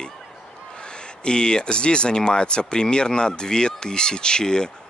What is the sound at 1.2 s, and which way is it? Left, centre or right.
Speech, left.